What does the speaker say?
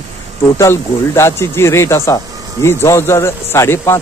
Total गोल्डाची जी rate आसा ही जवळ जवळ 5.5.